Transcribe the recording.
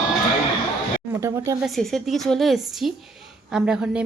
মোটামুটি আমরা শেষের দিকে চলে এসেছি। আমরা এখন।